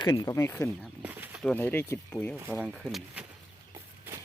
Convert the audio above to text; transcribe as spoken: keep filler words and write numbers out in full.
ขึ้นก็ไม่ขึ้นครับ ตัวไหนได้กินปุ๋ยก็กำลังขึ้น